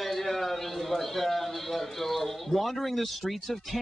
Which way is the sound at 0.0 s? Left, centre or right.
Centre.